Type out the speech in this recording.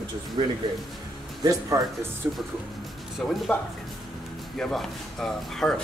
Which is really great. This part is super cool. So in the back, you have a Harley.